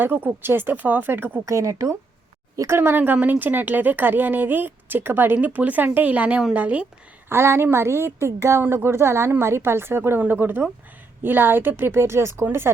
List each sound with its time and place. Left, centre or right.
0.0 s a woman's voice: right
1.5 s a woman's voice: right; by 6.8 s centre
7.3 s a woman's voice: right